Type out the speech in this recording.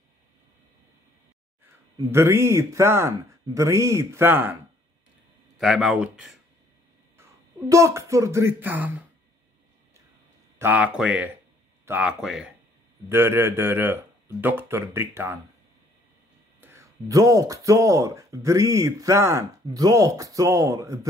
Dritan, Dritan. Time out. Doktor Dritan. Tako je, tako je. Dr, dr, doktor Dritan. Doktor Dritan, doktor.